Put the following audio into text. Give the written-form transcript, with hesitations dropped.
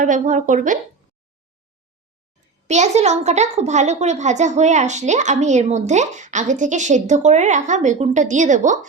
ব্যবহার করবেন। পেঁয়াজ ও লঙ্কাটা খুব ভালো করে ভাজা হয়ে আসলে আমি এর মধ্যে আগে থেকে সেদ্ধ করে রাখা বেগুনটা দিয়ে দেবো।